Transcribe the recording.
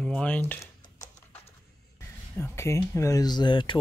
Unwind. Okay, where is the